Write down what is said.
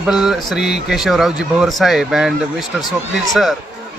Shri Keshavraoji Bhavar Saheb and Mr. Swapnil sir.